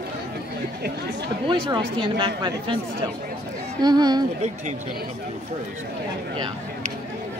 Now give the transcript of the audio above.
The boys are all standing back by the fence still. Mm-hmm. The big team's going to come through first. Yeah.